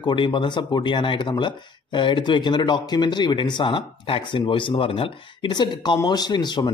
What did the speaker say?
Record ചെയ്യുമ്പോൾ അതിനെ support ചെയ്യാനായിട്ട് നമ്മൾ എടുത്തു വെക്കുന്ന ഒരു ഡോക്യുമെന്ററി എവിഡൻസ് ആണ് ടാക്സ് ഇൻവോയ്സ് എന്ന് പറഞ്ഞാൽ. It's a commercial instrument.